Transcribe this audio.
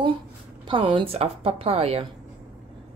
2 pounds of papaya.